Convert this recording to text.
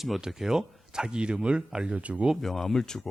어떻게 해요? 자기 이름을 알려주고 명함을 주고.